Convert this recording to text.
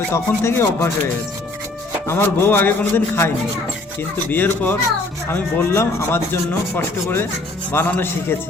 তখন থেকেই অভ্যাস হয়ে গেছে। আমার বউ আগে কোনোদিন খায়নি, কিন্তু বিয়ের পর আমি বললাম আমার জন্য কষ্ট করে বানানো শিখেছে।